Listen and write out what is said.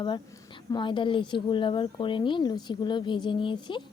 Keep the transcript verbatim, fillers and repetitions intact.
আবার ময়দার লেচিগুলো আবার করে নিয়ে লুচিগুলো ভেজে নিয়েছি।